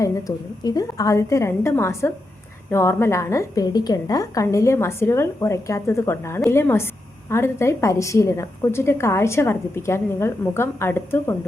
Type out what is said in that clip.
എന്ന് തോന്നും. ഇത് ആദ്യത്തെ 2 മാസം നോർമലാണ്, പേടിക്കേണ്ട. കണ്ണിലെ മസിലുകൾ ഉറയ്ക്കാത്തത് കൊണ്ടാണ്. അടുത്തതായി പരിശീലനം. കുഞ്ഞിൻ്റെ കാഴ്ച വർദ്ധിപ്പിക്കാൻ നിങ്ങൾ മുഖം അടുത്ത്.